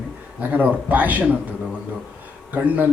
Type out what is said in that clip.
ಯಾಕಂದರೆ ಅವ್ರ ಪ್ಯಾಷನ್ ಅಂತದ್ದು ಒಂದು ಕಣ್ಣಲ್ಲಿ.